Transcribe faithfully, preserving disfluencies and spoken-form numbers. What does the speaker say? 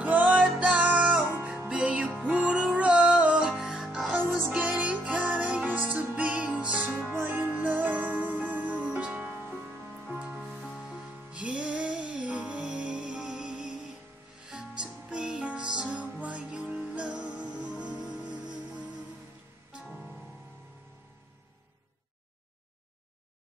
Guard down, then you put a roll. I was getting kinda used to being someone you loved. Yeah, to being someone you love.